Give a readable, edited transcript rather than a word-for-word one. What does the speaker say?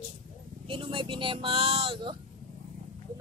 Kinu mai binema ko.